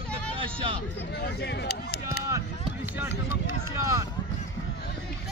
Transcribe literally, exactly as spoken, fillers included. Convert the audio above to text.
Pressure. Christian, Christian, come on, Christian.